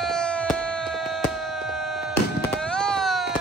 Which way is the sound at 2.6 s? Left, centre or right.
Centre.